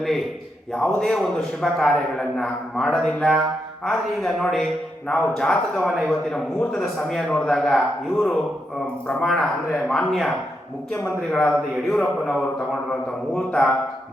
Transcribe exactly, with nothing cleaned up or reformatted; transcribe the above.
ಯಾವುದೇ ಒಂದು ಶುಭ ಕಾರ್ಯಗಳನ್ನು ಮಾಡೋದಿಲ್ಲ. ಆದರೆ ಈಗ ನೋಡಿ, ನಾವು ಜಾತಕವನ್ನು ಇವತ್ತಿನ ಮುಹೂರ್ತದ ಸಮಯ ನೋಡಿದಾಗ ಇವರು ಪ್ರಮಾಣ ಅಂದರೆ ಮಾನ್ಯ ಮುಖ್ಯಮಂತ್ರಿಗಳಾದಂಥ ಯಡಿಯೂರಪ್ಪನವರು ತಗೊಂಡಿರುವಂಥ ಮುಹೂರ್ತ.